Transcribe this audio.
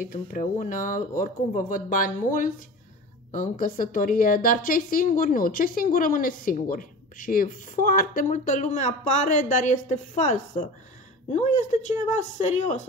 Împreună, oricum vă văd bani mulți în căsătorie, dar cei singuri nu, cei singuri rămâne singuri. Și foarte multă lume apare, dar este falsă. Nu este cineva serios.